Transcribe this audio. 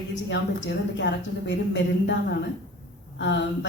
എനിക്ക് ചെയ്യാൻ പറ്റിയത്. എന്റെ ക്യാരക്ടറിന്റെ പേര് മെറിൻഡ എന്നാണ്.